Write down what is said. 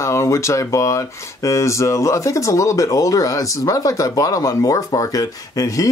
Which I bought is, I think it's a little bit older. As a matter of fact, I bought him on MorphMarket, and he